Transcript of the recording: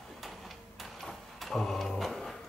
Og.